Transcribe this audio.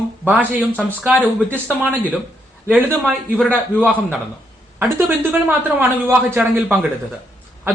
ഭാഷയും സംസ്കാരവും വ്യത്യസ്തമാണെങ്കിലും ലളിതമായി ഇവരുടെ വിവാഹം നടന്നു. അടുത്ത ബന്ധുക്കൾ മാത്രമാണ് വിവാഹ ചടങ്ങിൽ പങ്കെടുത്തത്.